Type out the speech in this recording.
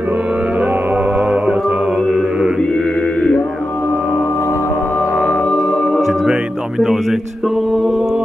Judei 2020.